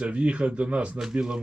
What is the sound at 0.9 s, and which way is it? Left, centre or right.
Speech, centre.